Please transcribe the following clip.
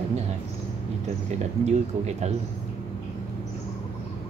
Đỉnh này, trên cái đỉnh dưới của cây tử.